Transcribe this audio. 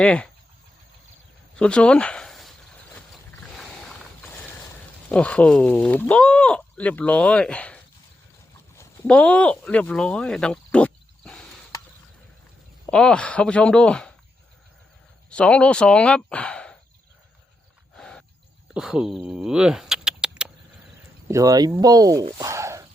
นี่00โอ้โหโบ๊ะเรียบร้อย โบ๊ะเรียบร้อย ดังตุ๊บ อ๋อท่านผู้ชมดู2 โล 2ครับ โอ้โห ใหญ่โบ้